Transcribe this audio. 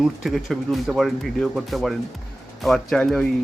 দূর থেকে ছবি তুলতে পারেন, ভিডিও করতে পারেন। আবার চাইলে ওই